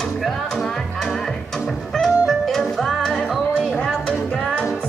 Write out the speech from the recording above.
Caught my eye. If I only had the guts.